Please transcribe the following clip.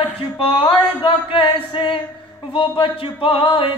बच पाएगा कैसे, वो बच पाएगा।